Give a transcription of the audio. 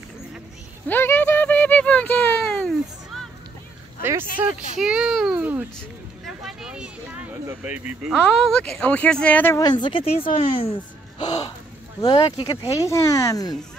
Look at the baby pumpkins. They're so cute. That's a baby boo. Oh, look. Oh, here's the other ones. Look at these ones. Look, you can paint him.